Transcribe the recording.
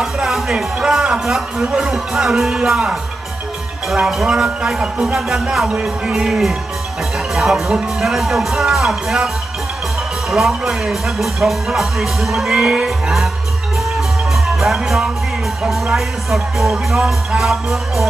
รามเด็กราบครับหรือว่าลูกท่าเรือ กล่าวเพราะรักใจกับทุกท่านด้านหน้าเวที ขอบคุณท่านเจ้าภาพนะครับ พร้อมด้วยท่านผู้ชมสำหรับในคืนวันนี้ ครับ และพี่น้องที่ชมไลฟ์สดอยู่พี่น้องชาวเมืองโอ